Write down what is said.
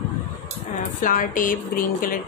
Flower tape green colour.